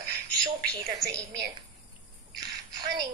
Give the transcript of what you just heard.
书皮的这一面。欢迎。